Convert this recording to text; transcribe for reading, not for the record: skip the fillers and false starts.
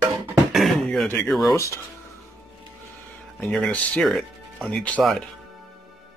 You're going to take your roast and you're going to sear it on each side.